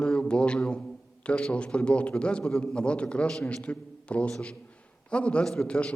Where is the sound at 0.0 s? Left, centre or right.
Centre.